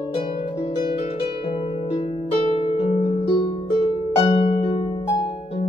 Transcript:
(no speech)